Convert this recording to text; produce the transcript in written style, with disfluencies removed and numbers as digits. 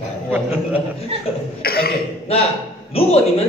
OK，那如果你们。